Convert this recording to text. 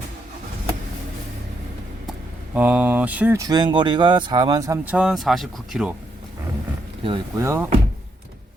실주행거리가 43,049km 되어 있고요.